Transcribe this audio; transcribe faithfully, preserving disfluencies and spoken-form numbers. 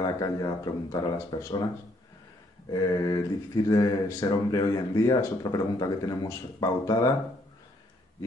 La calle a preguntar a las personas. Eh, difícil de ser hombre hoy en día es otra pregunta que tenemos pautada.